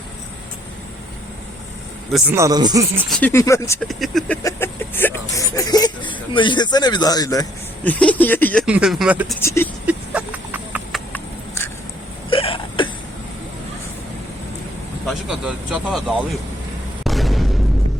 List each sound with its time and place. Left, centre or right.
2.1 s speech: centre
3.2 s speech: centre
9.4 s speech: centre
9.8 s a sound: centre
11.1 s a sound: centre
12.3 s hiccup: centre
15.0 s speech: centre
17.0 s boom: centre